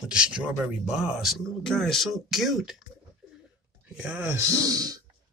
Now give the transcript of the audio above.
With the strawberry bars. Little guy is so cute. Yes.